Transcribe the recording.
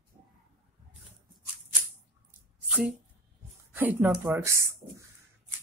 See, it not works.